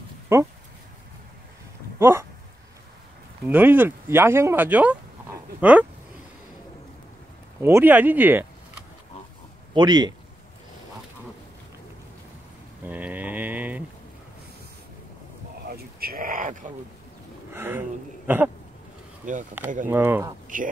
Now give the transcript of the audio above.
어? 어? 너희들 야생 맞아? 어? 오리 아니지? 오리. 에이. 아주 객 하고 그러는데 내가 가까이 가니까. 어.